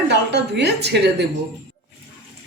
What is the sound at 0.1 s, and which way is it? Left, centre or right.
Speech, right.